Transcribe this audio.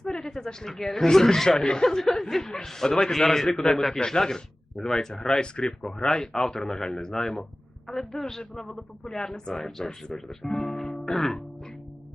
Сваритися за шлягери. Звичайно. От давайте зараз виконаємо такий шлягер. Називається "Грай, скрипко, грай". Автора, на жаль, не знаємо. Але дуже воно було популярне свого часу. Так, дуже, дуже, дуже.